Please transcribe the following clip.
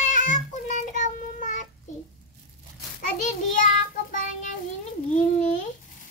Aku nanti kamu mati. Tadi dia kepalanya gini gini.